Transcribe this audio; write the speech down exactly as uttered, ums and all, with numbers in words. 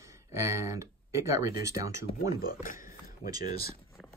And it got reduced down to one book, which is